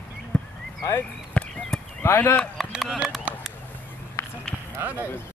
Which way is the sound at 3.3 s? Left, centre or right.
Right.